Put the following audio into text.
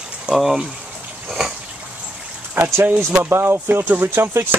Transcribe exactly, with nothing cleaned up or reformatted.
Um, I changed my biofilter, which I'm fixing.